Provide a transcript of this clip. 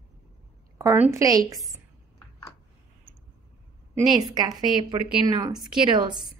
Corn Flakes, Nescafé, ¿por qué no? Skittles.